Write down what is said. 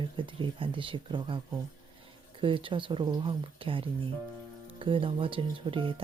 그들이 반드시 끌어가고 그 처소로 황무케 하리니 그 넘어지는 소리에.